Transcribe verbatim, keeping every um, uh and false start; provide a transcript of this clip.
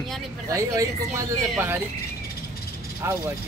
Oí, oí cómo hace ese pajarito. Agua aquí.